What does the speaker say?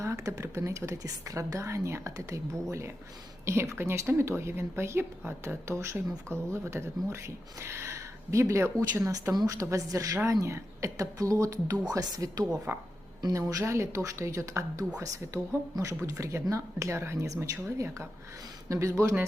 Как-то припинить вот эти страдания от этой боли. И в конечном итоге він погиб от того, что ему вкололи вот этот морфий. Библия учит нас тому, что воздержание – это плод Духа Святого. Неужели то, что идет от Духа Святого, может быть вредно для организма человека? Но безбожные